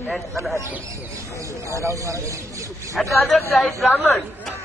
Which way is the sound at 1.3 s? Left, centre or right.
Right.